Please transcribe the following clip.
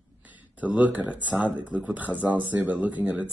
To look at a tzaddik, look what Chazal say about looking at a